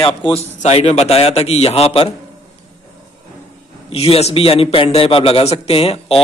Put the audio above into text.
आपको साइड में बताया था कि यहाँ पर USB यानी पेन ड्राइव आप लगा सकते हैं।